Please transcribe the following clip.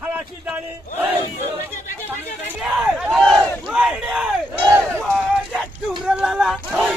Halasi dani.